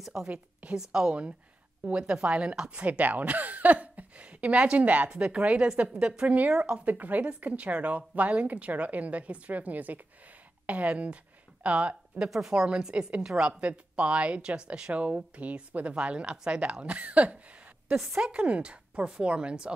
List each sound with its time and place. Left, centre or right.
0.0 s speech: centre
0.3 s speech: right
0.7 s speech: centre
2.8 s speech: right
6.5 s speech: centre
6.9 s speech: right
12.3 s speech: centre
17.9 s speech: centre